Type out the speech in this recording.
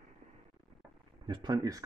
There's plenty of